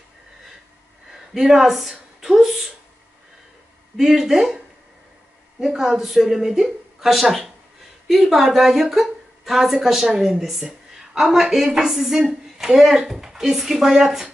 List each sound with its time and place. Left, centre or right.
1.1 s speech: centre
3.9 s a woman's voice: centre
5.6 s a woman's voice: centre